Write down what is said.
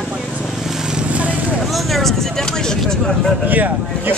I'm a little nervous because it definitely shoots you up. Yeah. You